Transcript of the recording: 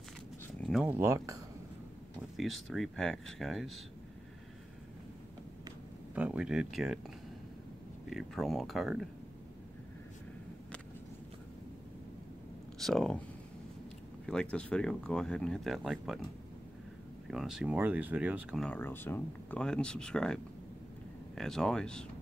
So no luck with these three packs, guys. But we did get the promo card. So, if you like this video, go ahead and hit that like button. If you want to see more of these videos coming out real soon, go ahead and subscribe. As always,